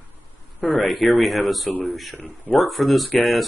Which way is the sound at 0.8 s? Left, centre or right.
Centre.